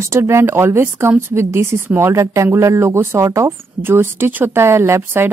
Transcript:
Oster brand always comes with this small rectangular logo sort of, जो stitch होता है left side.